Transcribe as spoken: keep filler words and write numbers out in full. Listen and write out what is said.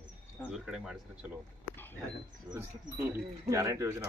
ಇವ್ರ ಕಡೆ ಮಾಡಿಸ್ರೆ ಚಲೋ. ಗ್ಯಾರಂಟಿ ಯೋಜನೆ.